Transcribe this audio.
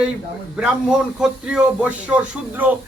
এই ব্রাহ্মণ, ক্ষত্রিয়, বৈশ্য, শূদ্র।